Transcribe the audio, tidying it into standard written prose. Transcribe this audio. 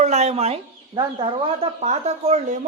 ఆయమాయి. దాని తర్వాత పాత కోళ్ళు ఏమో.